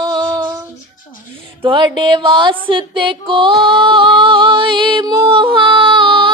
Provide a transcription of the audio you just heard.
तुहाडे वास्ते कोई।